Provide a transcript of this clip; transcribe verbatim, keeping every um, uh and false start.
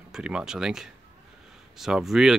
Pretty much, I think. So I've really